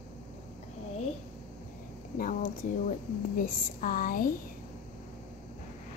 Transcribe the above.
Okay, now I'll do this eye.